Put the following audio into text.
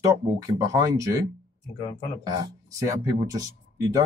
Stop walking behind you. And go in front of us. See how people just, you don't.